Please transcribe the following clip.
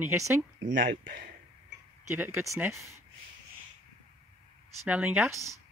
Any hissing? Nope. Give it a good sniff. Smelling gas?